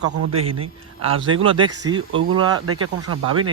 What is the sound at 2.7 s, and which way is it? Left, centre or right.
Speech, right.